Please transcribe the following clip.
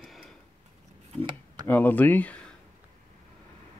Alle drie.